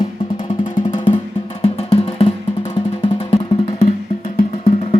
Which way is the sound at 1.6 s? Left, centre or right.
Left.